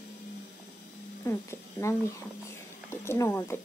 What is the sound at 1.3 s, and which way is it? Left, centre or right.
Speech, centre.